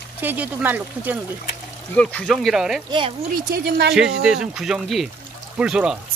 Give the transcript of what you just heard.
제주도 말로 구정기. 이걸 구정기라 그래? 예, 우리 제주 말로. 제주도에서는 구정기, 뿔소라.